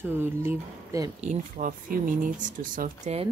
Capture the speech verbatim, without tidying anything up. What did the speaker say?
To leave them in for a few minutes to soften.